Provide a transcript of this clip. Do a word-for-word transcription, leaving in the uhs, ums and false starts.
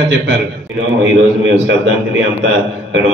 చెప్పారు. ఈరోజు మేము శ్రద్ధాంజలి అంతా.